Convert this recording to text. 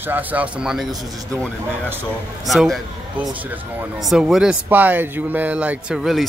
Shouts out to my niggas who's just doing it, man. That's all. Not that bullshit that's going on. So what inspired you, man, like to really